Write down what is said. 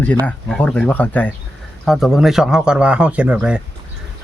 สินะบางคนก็สิบ่เข้าใจ เฮาต้องเบิ่งในช่องเฮาก่อนว่าเฮาเขียนแบบใด